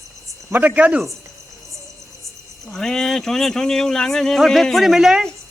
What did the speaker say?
મટક ક્યાં દઉં? હવે છોને છોને એવું લાગે છે કે તમારે ભેગ કોની મળે?